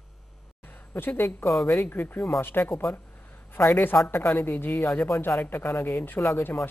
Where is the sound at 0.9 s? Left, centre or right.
Left.